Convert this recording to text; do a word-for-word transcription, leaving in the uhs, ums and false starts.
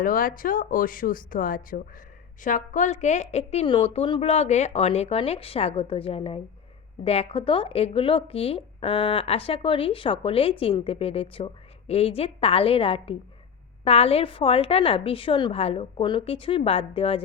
ভালো আছো ও সুস্থ আছো। সকলকে একটি নতুন ব্লগে অনেক অনেক স্বাগত জানাই। দেখো তো এগুলো কি, আশা করি সকলেই চিনতে পেরেছো। এই যে তালের আটি। তালের ফলটা না ভীষণ ভালো, কোনো কিছুই বাদ দেওয়া যায়।